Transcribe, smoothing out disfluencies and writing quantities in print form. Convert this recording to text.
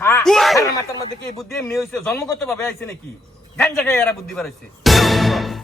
হ্যাঁ, মাথার মধ্যে কি বুদ্ধি এমনি হইছে? জন্মগত ভাবে আইছে নাকি? গাঞ্জা খাই এরা বুদ্ধি বাড়াইছে।